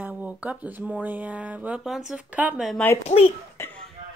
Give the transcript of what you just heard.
I woke up this morning, I have a bunch of cum in my bleep.